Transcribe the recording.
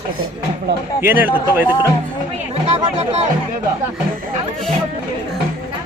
ಏನು ಹೇಳ್ತಾರೆ ವೈದಿಕರು?